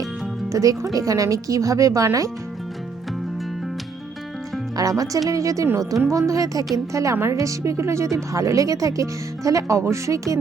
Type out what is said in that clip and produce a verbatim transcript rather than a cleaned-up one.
তো দেখুন এখানে আমি কিভাবে বানাই। আর আমার চ্যানেলে যদি নতুন বন্ধু হয়ে থাকেন তাহলে আমার রেসিপিগুলো যদি ভালো লেগে থাকে তাহলে অবশ্যই কিন্তু।